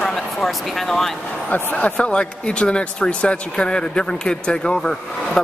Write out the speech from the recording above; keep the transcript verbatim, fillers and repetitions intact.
From it for us behind the line. I, f- I felt like each of the next three sets, you kind of had a different kid take over. I thought